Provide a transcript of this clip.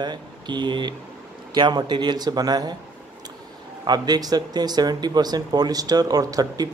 है कि ये क्या मटेरियल से बना है। आप देख सकते हैं 70% पॉलिस्टर और 30।